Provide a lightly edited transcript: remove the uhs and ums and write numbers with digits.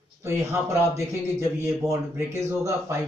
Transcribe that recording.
तो यहाँ पर आप देखेंगे जब ये बॉन्ड ब्रेकेज होगा, पाई।